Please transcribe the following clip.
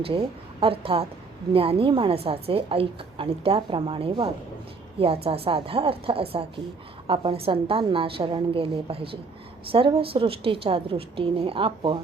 म्हणजे अर्थात ज्ञानी माणसाचे ऐक आणि त्याप्रमाणे वाग. याचा साधा अर्थ असा की आपण संतांना शरण गेले पाहिजे. सर्व सृष्टीच्या दृष्टीने आपण.